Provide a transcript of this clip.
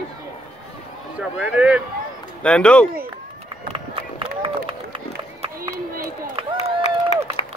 Good job, Landon. Lando. Aiden Mako.